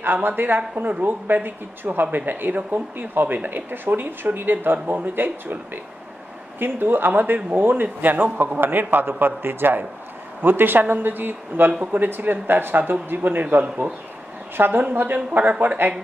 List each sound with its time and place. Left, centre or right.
0.0 s a man's voice: right
15.1 s speech: right